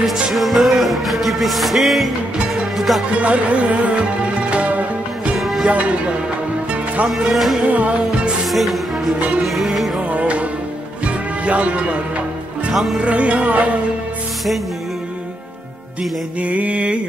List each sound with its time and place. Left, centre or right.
0.3 s music: centre
3.2 s music: right
5.4 s music: centre
5.7 s music: right
7.2 s music: centre
7.6 s music: right
8.5 s music: centre
10.0 s music: right
12.7 s music: centre
13.0 s music: right
16.3 s music: right